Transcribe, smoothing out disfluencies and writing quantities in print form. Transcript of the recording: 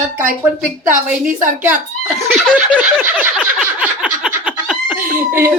काय पण पिकता वहिनी सारख्याच.